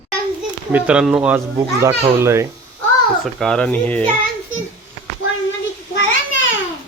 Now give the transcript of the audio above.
मित्रांनो, आज बुक दाखवलंय त्याचं कारण हे आहे.